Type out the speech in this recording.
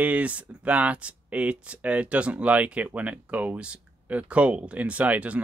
Is that it doesn't like it when it goes cold inside. Doesn't